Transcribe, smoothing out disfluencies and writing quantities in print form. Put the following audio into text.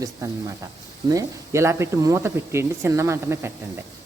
చూపిస్తాను అనమాట. ఇలా పెట్టి మూత పెట్టేయండి, చిన్న మంటమే పెట్టండి.